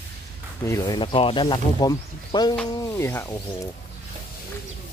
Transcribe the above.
นี่เลยแล้วก็ด้านหลังของผมปึ้งนี่ฮะโอ้โห